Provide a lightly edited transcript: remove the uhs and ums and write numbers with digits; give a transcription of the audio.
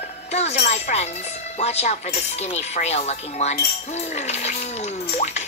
Those are my friends. Watch out for the skinny, frail-looking one.